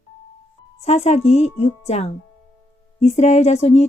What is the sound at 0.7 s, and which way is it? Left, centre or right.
A woman's voice, left.